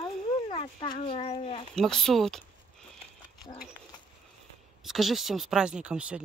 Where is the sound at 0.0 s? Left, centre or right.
Centre.